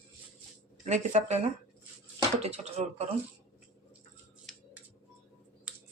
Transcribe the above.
लगेच आपल्याला छोटे छोटे रोल करून.